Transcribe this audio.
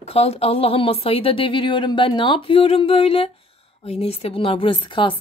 Allah'ım, masayı da deviriyorum ben. Ne yapıyorum böyle? Ay neyse, bunlar burası kalsın.